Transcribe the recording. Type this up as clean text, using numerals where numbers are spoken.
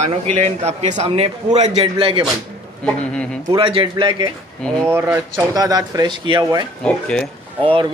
कानों की लेंथ आपके सामने पूरा जेट ब्लैक है भाई, पूरा जेट ब्लैक है और चौथा दांत फ्रेश किया हुआ है। ओके। और।